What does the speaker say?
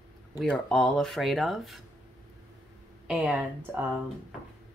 We are all afraid of. And